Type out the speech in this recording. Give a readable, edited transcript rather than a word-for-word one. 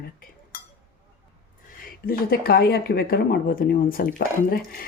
ಇದ್ರ ಜೊತೆ ಕಾಯಿ ಹಾಕಿ ಬೇಕಾದ್ರೂ ಮಾಡ್ಬೋದು ನೀವು ಒಂದು ಸ್ವಲ್ಪ. ಅಂದರೆ.